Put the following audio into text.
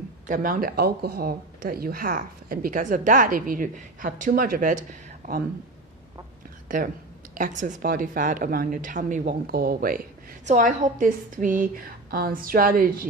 the amount of alcohol that you have. And because of that, if you have too much of it, the excess body fat around your tummy won't go away. So I hope these three strategies.